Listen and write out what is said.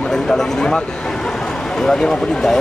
බැරි කලකිරීමක්, ඒ වගේම පොඩි.